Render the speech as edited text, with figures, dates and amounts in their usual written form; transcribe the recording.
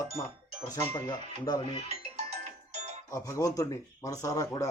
ఆత్మ ప్రశాంతంగా ఉండాలని ఆ భగవంతుణ్ణి మనసారా కూడా.